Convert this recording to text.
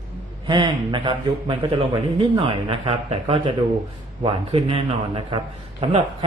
แห้งนะครับ ยุบมันก็จะลงกว่านี้นิดหน่อยนะครับ แต่ก็จะดูหวานขึ้นแน่นอนนะครับสำหรับ